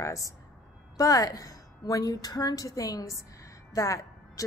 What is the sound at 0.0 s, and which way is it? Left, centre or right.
A woman's voice, left.